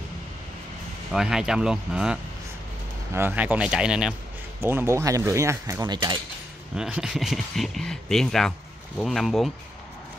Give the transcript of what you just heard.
Rồi 200 luôn. Đó. Rồi, hai con này chạy nè anh em. 454 250 nha, hai con này chạy. Đó. Tiếng rau 454.